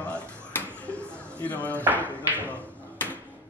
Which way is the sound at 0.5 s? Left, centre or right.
Centre.